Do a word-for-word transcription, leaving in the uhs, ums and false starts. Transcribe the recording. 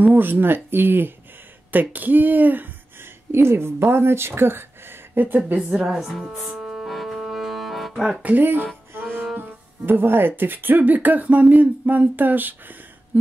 Можно и такие, или в баночках, это без разницы. А клей бывает и в тюбиках момент монтаж.